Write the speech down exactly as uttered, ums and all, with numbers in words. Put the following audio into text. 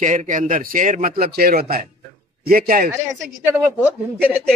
शहर के अंदर शेर मतलब शेर होता है. ये क्या है? अरे, ऐसे गीदड़ वो बहुत घूमते रहते.